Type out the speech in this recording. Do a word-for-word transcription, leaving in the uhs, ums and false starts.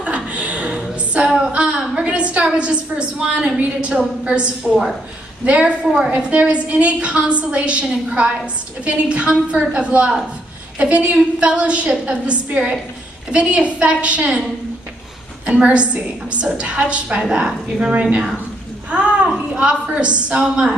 So um, we're gonna start with just verse one and read it till verse four. Therefore, if there is any consolation in Christ, if any comfort of love, if any fellowship of the Spirit, if any affection and mercy. I'm so touched by that even right now. Ah, he offers so much.